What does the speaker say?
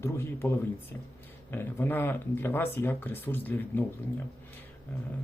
Другій половинці. Вона для вас як ресурс для відновлення.